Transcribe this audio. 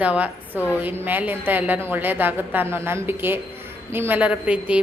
So ಇನ್ಮೇಲಿಂದ ಎಲ್ಲನೂ ಒಳ್ಳೇದಾಗುತ್ತಾ ಅನ್ನೋ ನಂಬಿಕೆ. ನಿಮ್ಮೆಲ್ಲರ ಪ್ರೀತಿ.